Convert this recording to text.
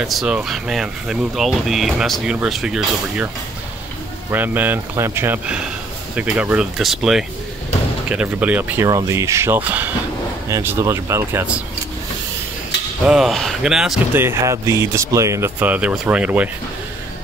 So, man, they moved all of the Master of the Universe figures over here. Ram Man, Clamp Champ. I think they got rid of the display. Get everybody up here on the shelf. And just a bunch of Battle Cats. I'm gonna ask if they had the display and if they were throwing it away.